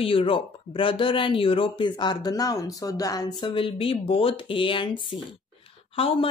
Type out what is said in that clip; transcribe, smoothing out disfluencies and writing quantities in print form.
Europe. Brother and Europe are the noun. So the answer will be both A and C. How much?